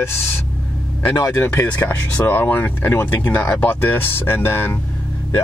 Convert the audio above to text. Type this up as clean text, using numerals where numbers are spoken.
And no, I didn't pay this cash, so I don't want anyone thinking that I bought this and then, yeah,